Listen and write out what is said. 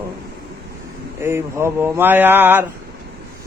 এই ভব মায়ার।